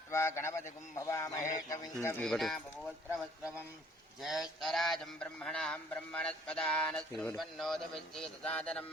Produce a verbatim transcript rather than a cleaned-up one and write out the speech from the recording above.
Ganapati కుంభవామహే కవిం కవీనాముపవస్రవస్రవం జ్యేష్ఠరాజం బ్రహ్మణాం బ్రహ్మణస్పదానశృణ్వన్నోదవిశ్చేతసాదనం.